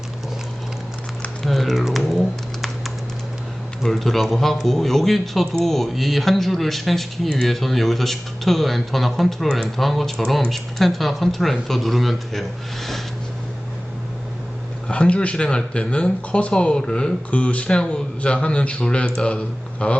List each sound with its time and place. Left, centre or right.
1.4 s typing: centre
3.8 s a man's voice: centre
14.8 s speech: centre